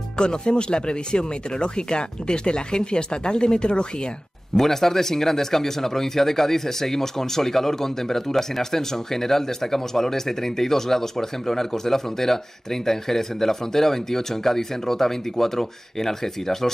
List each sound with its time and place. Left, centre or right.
0.2 s speech: left
4.6 s speech: centre